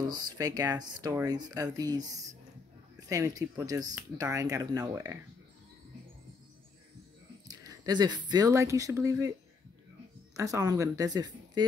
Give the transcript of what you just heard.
Those fake ass stories of these famous people just dying out of nowhere. Does it feel like you should believe it? That's all I'm gonna. Does it feel?